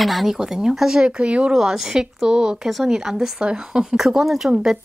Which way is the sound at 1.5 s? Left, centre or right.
Centre.